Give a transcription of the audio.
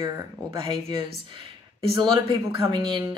Or behaviors. There's a lot of people coming in.